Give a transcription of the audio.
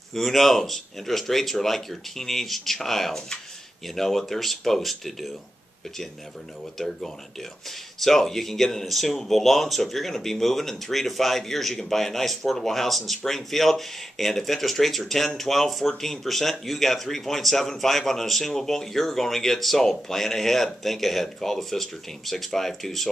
Who knows? Interest rates are like your teenage child. You know what they're supposed to do, but you never know what they're going to do. So you can get an assumable loan. So if you're going to be moving in 3 to 5 years, you can buy a nice affordable house in Springfield. And if interest rates are 10, 12, 14%, you got 3.75 on an assumable, you're going to get sold. Plan ahead, think ahead. Call the Pfister team, 652.